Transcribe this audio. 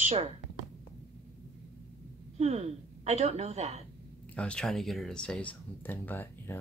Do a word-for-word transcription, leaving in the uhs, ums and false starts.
Sure. Hmm, I don't know that. I was trying to get her to say something, but, you know.